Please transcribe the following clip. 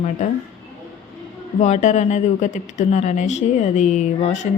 అనమాట. వాటర్ అనేది ఊక తిప్పుతున్నారు అనేసి అది వాషింగ్.